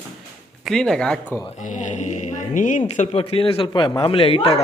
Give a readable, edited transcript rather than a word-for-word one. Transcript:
ಕ್ಲೀನಾಗಿ ಹಾಕು. ನೀನು ಸ್ವಲ್ಪ ಕ್ಲೀನಾಗಿ, ಸ್ವಲ್ಪ ಮಾಮೂಲಿ ಹೈಟಾಗಿ.